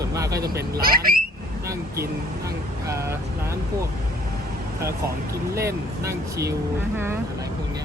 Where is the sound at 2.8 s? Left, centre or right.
Centre.